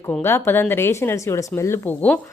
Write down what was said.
அப்போ தான் அந்த ரேஷன் அரிசியோட ஸ்மெல்லு போகும்.